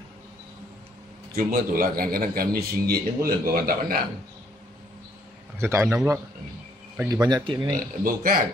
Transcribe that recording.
Cuma tu lah kadang-kadang kami singgit ni mula kau orang tak pandang. Saya tak pandang pula. Lagi banyak tip ni. Bukan.